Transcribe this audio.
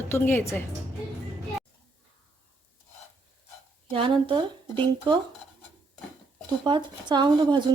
परतून घ्यायचं आहे. यानंतर डिंक तुपात चांगलं भाजून.